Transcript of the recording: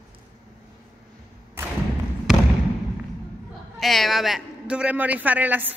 Vabbè, dovremmo rifare la sfida.